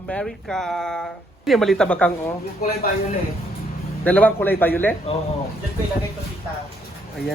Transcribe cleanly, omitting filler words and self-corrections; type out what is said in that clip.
America. Yung malita bakang oh. Yung kulay violet. Dalawang kulay violet. Oo. Diyan ko ilagay ito, tita. Ayan.